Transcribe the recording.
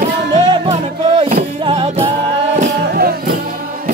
मनको इरादा।